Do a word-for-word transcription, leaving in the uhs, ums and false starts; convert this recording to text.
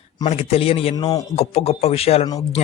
మనకి తెలియని ఎన్నో గొప్ప గొప్ప విషయాలను.